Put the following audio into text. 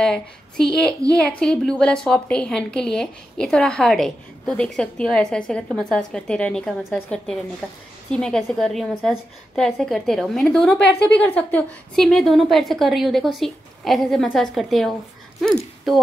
सी ये actually blue वाला soft है हैंड के लिए, ये थोड़ा हार्ड है। तो देख सकती हो ऐसे ऐसे करके मसाज करते रहने का, मसाज करते रहने का। सी मैं कैसे कर रही हूँ मसाज, तो ऐसे करते रहो। मैंने दोनों पैर से भी कर सकते हो। सी मैं दोनों पैर से कर रही हूँ, देखो सी ऐसे ऐसे मसाज करते रहो। तो।